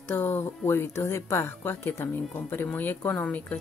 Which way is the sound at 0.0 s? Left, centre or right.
Left.